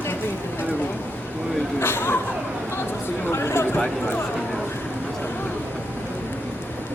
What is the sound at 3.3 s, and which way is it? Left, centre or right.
Speech, left.